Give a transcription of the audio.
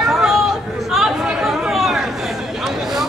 Obstacle course.